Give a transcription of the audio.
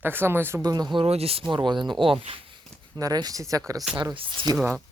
Так само я зробив на городі смородину. О, нарешті ця краса розцвіла.